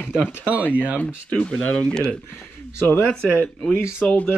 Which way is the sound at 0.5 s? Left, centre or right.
Right.